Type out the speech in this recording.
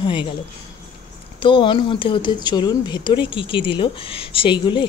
হয়ে গেল। তো অন হতে হতে চলুন ভেতরে কী কী দিল সেইগুলো।